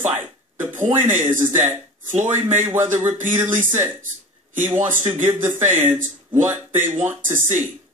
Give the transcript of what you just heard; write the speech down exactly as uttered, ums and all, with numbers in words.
Fight. The point is, is that Floyd Mayweather repeatedly says he wants to give the fans what they want to see.